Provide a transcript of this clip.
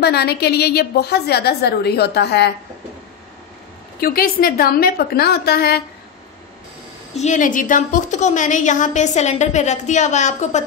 बनाने के लिए ये बहुत ज़्यादा ज़रूरी होता है, क्योंकि इसने दम में पकना होता है। ये लें जी, दम पुख्त को मैंने यहाँ पे सिलेंडर पे रख दिया हुआ है। आपको पता